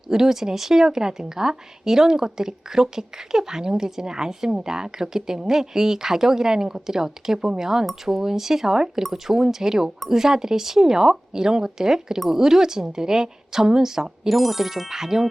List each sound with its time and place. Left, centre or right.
0.1 s speech: centre